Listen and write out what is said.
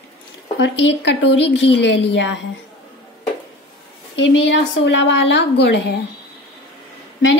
और एक कटोरी घी ले लिया है। ये मेरा 16 वाला गुड़ है। मैंने।